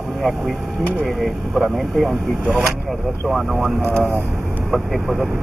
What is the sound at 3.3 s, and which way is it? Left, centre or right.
Speech, centre.